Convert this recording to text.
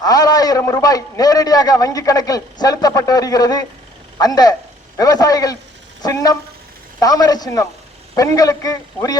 6000 ரூபாய் நேரடியாக வங்கி கணக்கில் செலுத்தப்பட்டு வருகிறது. அந்த விவசாயிகள் சின்னம் தாமரை சின்னம், பெண்களுக்கு உரிய.